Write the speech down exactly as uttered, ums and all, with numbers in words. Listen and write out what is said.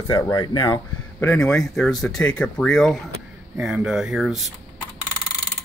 That right now. But anyway, there's the take-up reel, and uh, here's